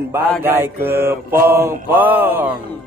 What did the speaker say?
Bagai kepompong.